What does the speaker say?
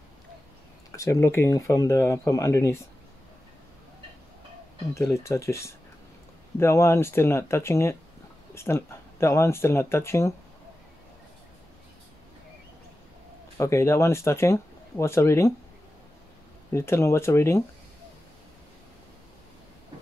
Because I'm looking from underneath until it touches. That one still not touching it. That one still not touching. Okay, that one is touching. What's the reading? You tell me what's the reading?